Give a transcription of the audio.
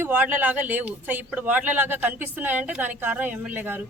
వార్డులలాగా లేవు. సో ఇప్పుడు వార్డులలాగా కనిపిస్తున్నాయంటే దానికి కారణం ఎమ్మెల్యే గారు.